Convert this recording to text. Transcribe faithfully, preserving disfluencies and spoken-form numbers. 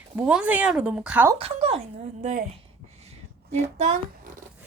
모범생이라로 너무 가혹한 거 아닌가요? 근데 일단.